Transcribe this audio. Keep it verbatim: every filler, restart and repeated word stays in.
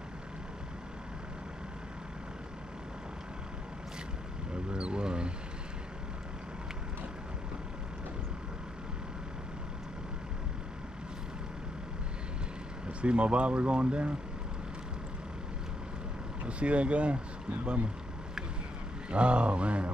Whatever it was. I see my bobber going down. I see that guy? My bummer. Oh man.